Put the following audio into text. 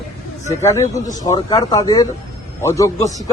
সেখানেও কিন্তু সরকার তাদের অযোগ্য স্বীকার।